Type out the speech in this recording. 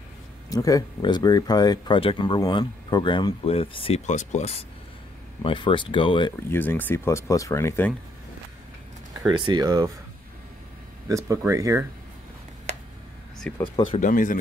Okay, Raspberry Pi project number 1, programmed with C++. My first go at using C++ for anything, courtesy of this book right here, C++ for Dummies and